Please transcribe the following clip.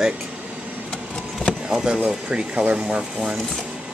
All the little pretty color morphed ones.